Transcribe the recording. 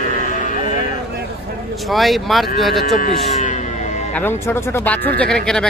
6 March 2024 এবং ছোট ছোট বাছুর যেখানে কেনা।